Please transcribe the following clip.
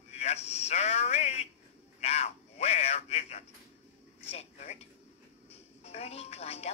Yes, sirree. Now, where is it? Said Bert. Ernie climbed up.